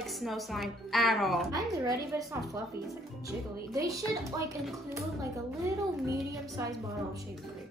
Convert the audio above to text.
Snow slime at all. Mine's ready, but it's not fluffy. It's like jiggly. They should like include like a little medium-sized bottle of shaving cream.